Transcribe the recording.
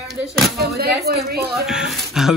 This shit I'm always asking for.